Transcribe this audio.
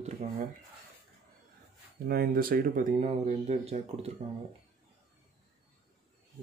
கொடுத்துருக்காங்க. ஏன்னா இந்த சைடு பார்த்திங்கன்னா ஒரு இந்த ஜாக் கொடுத்துருக்காங்க.